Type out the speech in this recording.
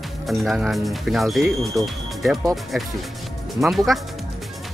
Tendangan penalti untuk Depok FC. Mampukah?